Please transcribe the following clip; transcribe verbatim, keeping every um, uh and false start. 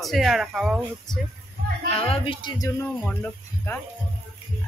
আর হাওয়াও হচ্ছে, হাওয়া বৃষ্টির জন্য মণ্ডপ ফাঁকা।